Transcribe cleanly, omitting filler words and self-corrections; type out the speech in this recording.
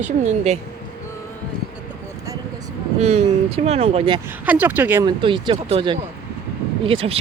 심는데. 이것도 뭐 다른 거 심어. 심어놓은 거냐. 한쪽 쪽에면 또 이쪽도 저 이게 접시.